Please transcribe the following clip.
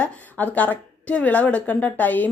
അത് correct വിളവെടുക്കേണ്ട time.